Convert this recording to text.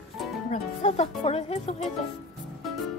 ほら、ただ、これへそへそ。